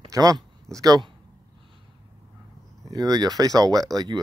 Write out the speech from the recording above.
Come on, let's go. You look your face all wet like you